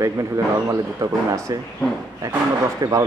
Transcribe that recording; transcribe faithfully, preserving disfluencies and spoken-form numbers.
Pregnant হলে normally দুধটা কমে আসে। এখন আমরা দশ থেকে বারো।